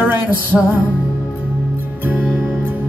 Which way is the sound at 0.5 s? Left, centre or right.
Centre.